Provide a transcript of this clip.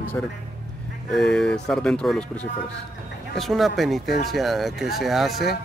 Estar dentro de los crucíferos? Es una penitencia que se hace.